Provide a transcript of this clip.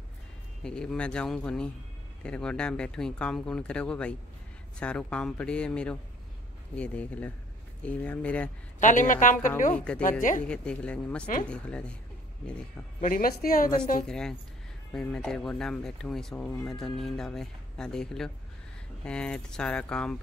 ये मैं जाऊँ कोनी, तेरे गोडा में बैठूँ, काम कौन करेगो भाई, सारो काम पड़ियो है मेरो। ये देख लो, ये मेरे ताली में काम कर लियो, कदे ये देख लेंगे, मस्ती देख लो, ये देखो। बड़ी मस्ती आवे मस्ती करे भाई, मैं तेरे गोडा में बैठूंगी, सोऊं मैं तो नींद आवे। आ देख लो, सारा काम।